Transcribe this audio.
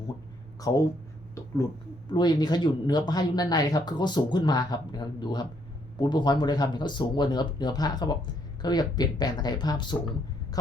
เขา หลุดลุยนี่เขาอยู่เนื้อผ้าอยู่ด้านในครับคือเขาสูงขึ้นมาครับดูครับปูนปูหอยหมดเลยครับเขาสูงกว่าเนื้อผ้าเขาบอกเขาอยากเปลี่ยนแปลงทางกายภาพสูง